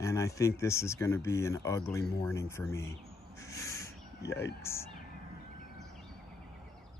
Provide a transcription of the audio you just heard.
And I think this is going to be an ugly morning for me. Yikes.